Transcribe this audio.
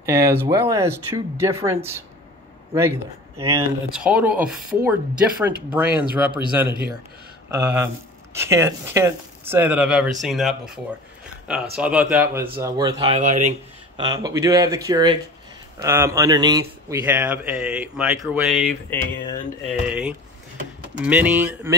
As well as two different regular, and a total of four different brands represented here. Can't say that I've ever seen that before. So I thought that was worth highlighting. But we do have the Keurig. Underneath, we have a microwave and a mini